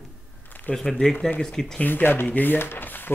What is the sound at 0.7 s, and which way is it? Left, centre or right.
Speech, left.